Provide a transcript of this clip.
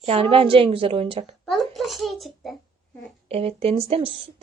Yani bence en güzel oyuncak. Balıkla şey çıktı. Evet, denizde mi?